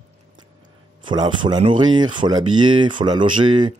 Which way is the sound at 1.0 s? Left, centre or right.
Centre.